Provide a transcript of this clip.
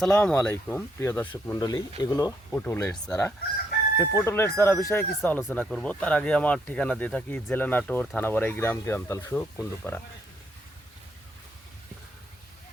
আসসালামু আলাইকুম প্রিয় দর্শক মণ্ডলী, এগুলো পটলের চারা। তো পটলের চারা বিষয়ে কিছু আলোচনা করব। তার আগে আমার ঠিকানা দিয়ে থাকি, জেলা নাটোর, থানা বড়াইগ্রাম, গ্রাম তালসু, কুন্ডুপাড়া।